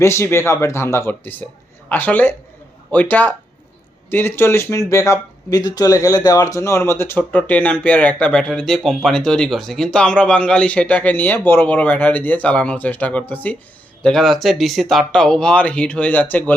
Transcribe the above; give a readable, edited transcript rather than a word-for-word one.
বেশি ব্যাকআপের ধান্দা করতেছে। আসলে ওইটা 30-40 মিনিট ব্যাকআপ বিদ্যুৎ চলে গেলে দেওয়ার জন্য ওর মধ্যে ছোট্ট 10 অ্যাম্পিয়ারের একটা ব্যাটারি দিয়ে কোম্পানি তৈরি করছে, কিন্তু আমরা বাঙালি সেটাকে নিয়ে বড় বড় ব্যাটারি দিয়ে চালানোর চেষ্টা করতেছি। দেখা যাচ্ছে ডিসি তারটা ওভার হিট হয়ে যাচ্ছে।